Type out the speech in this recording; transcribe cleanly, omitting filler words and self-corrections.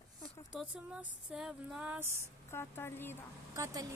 Хто це в нас? Це в нас Каталіна. Каталіна.